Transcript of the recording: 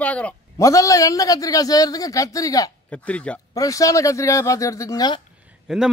பார்க்குறோம். முதல்ல எண்ணெய் கத்திரிக்காய் செய்யறதுக்கு கத்திரிக்காய் ஃப்ரெஷ்ஷான கத்திரிக்காயை பார்த்து எடுத்துக்கோங்க. எந்த